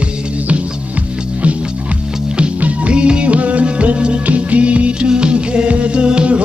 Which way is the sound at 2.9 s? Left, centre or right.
Right.